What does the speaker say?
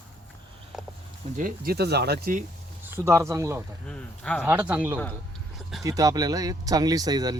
म्हणजे जिथं झाडाची सुधार चांगला होता, झाड चांगलं होतं, तिथं आपल्याला एक चांगली साईज आली.